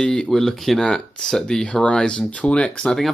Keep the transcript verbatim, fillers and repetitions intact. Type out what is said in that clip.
We're looking at the Horizon Tournex, and I think I've